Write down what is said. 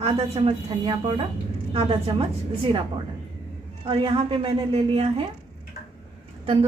आधा चम्मच धनिया पाउडर, आधा चम्मच ज़ीरा पाउडर। और यहाँ पे मैंने ले लिया है तंदूरी।